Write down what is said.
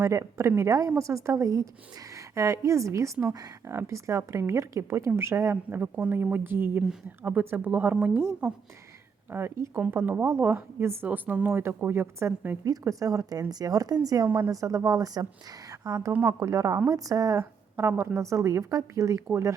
Приміряємо заздалегідь. І, звісно, після примірки потім вже виконуємо дії, аби це було гармонійно і компонувало із основною такою акцентною квіткою, це гортензія. Гортензія у мене заливалася двома кольорами: це мраморна заливка, білий колір.